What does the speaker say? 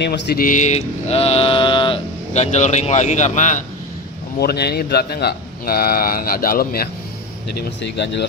Ini mesti di ganjel ring lagi karena murnya ini dratnya nggak dalam ya. Jadi mesti ganjel.